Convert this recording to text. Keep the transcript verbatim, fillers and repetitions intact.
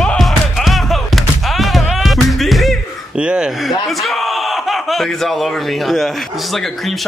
Oh! Oh! We beat it? Yeah. Let's go! Look, it's all over me, huh? Yeah. This is like a cream.